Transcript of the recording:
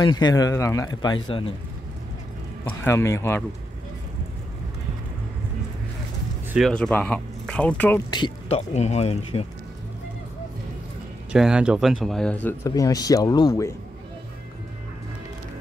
年长大112年，哇，还有梅花鹿。10月28号，潮州铁道文化园区。9:39出发的是这边有小鹿诶。